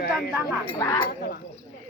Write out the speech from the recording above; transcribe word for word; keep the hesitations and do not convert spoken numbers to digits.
தாங்க.